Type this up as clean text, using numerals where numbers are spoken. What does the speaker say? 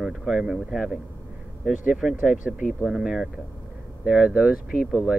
Requirement with having. There's different types of people in America. There are those people like